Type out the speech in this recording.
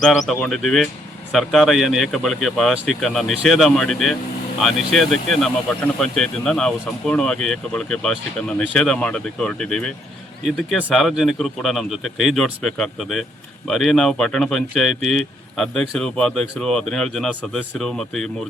ನಿರ್ಧಾರ ತಗೊಂಡಿದ್ದೀವಿ. ಸರ್ಕಾರ ಏನು ಏಕಬಳಕೆ ಪ್ಲಾಸ್ಟಿಕ್ಕನ್ನು ನಿಷೇಧ ಮಾಡಿದೆ, ಆ ನಿಷೇಧಕ್ಕೆ ನಮ್ಮ ಪಟ್ಟಣ ಪಂಚಾಯತಿಯಿಂದ ನಾವು ಸಂಪೂರ್ಣವಾಗಿ ಏಕಬಳಕೆ ಪ್ಲಾಸ್ಟಿಕ್ಕನ್ನು ನಿಷೇಧ ಮಾಡೋದಕ್ಕೆ ಹೊರಟಿದ್ದೀವಿ. ಇದಕ್ಕೆ ಸಾರ್ವಜನಿಕರು ಕೂಡ ನಮ್ಮ ಜೊತೆ ಕೈ ಜೋಡಿಸ್ಬೇಕಾಗ್ತದೆ. ಬರೀ ನಾವು ಪಟ್ಟಣ ಪಂಚಾಯತಿ ಅಧ್ಯಕ್ಷರು, ಉಪಾಧ್ಯಕ್ಷರು, 17 ಜನ ಸದಸ್ಯರು ಮತ್ತು ಈ ಮೂರು.